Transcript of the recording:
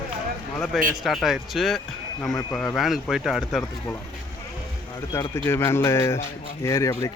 மழை பெய்ய ஸ்டார்ட் ஆயிடுச்சு. நம்ம இப்போ வேனுக்கு போயிட்டு அடுத்த இடத்துக்கு போகலாம். அடுத்த இடத்துக்கு வேனில் ஏறி அப்படியே.